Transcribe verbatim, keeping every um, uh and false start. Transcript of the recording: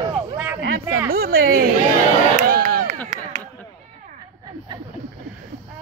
Absolutely.